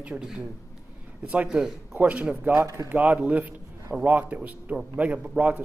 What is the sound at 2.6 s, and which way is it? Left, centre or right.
Speech, right.